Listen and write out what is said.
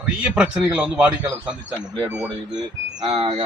நிறைய பிரச்சனைகளை வந்து வாடிக்கையாளர் சந்திச்சாங்க. பிளேடு உடையுது,